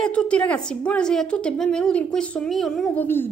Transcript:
A tutti ragazzi, buonasera a tutti e benvenuti in questo mio nuovo video.